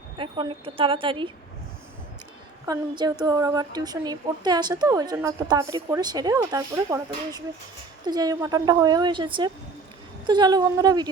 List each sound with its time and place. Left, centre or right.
0.2 s a woman's voice: centre
2.6 s a woman's voice: centre